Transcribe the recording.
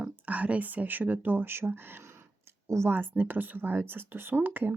Агресія щодо того, що у вас не просуваються стосунки.